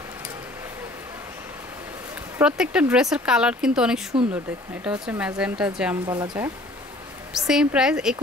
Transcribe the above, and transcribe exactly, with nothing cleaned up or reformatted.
প্রত্যেকটা ড্রেসের কালার কিন্তু অনেক সুন্দর। দেখুন, এটা হচ্ছে ম্যাজেন্টা জ্যাম বলা যায়, সেম প্রাইস।